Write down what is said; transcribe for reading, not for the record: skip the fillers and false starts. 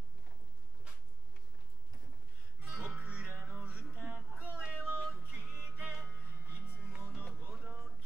僕らの歌声を聞いていつもの。